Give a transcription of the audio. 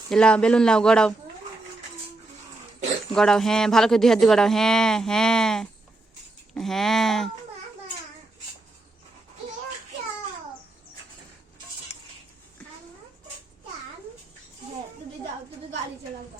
লাও বেলুন লাও, গড়াও গড়াও, হ্যাঁ ভালো করে দুই হাত দিয়ে গড়াও, হ্যাঁ হ্যাঁ হ্যাঁ। তুমি যাও, তুমি গাড়ি চালাও।